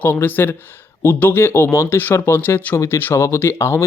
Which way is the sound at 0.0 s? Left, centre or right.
Left.